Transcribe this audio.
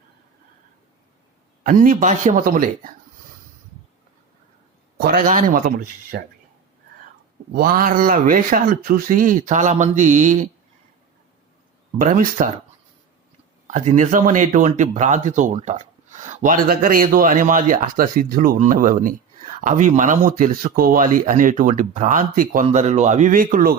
అన్ని బాహ్య మతములే, కొరగాని మతములు శిష్యావి. వాళ్ళ వేషాలు చూసి చాలామంది భ్రమిస్తారు, అది నిజమనేటువంటి భ్రాంతితో ఉంటారు. వారి దగ్గర ఏదో అనిమాది అష్టసిద్ధులు ఉన్నవని, అవి మనము తెలుసుకోవాలి అనేటువంటి భ్రాంతి కొందరిలో అవివేకుల్లో.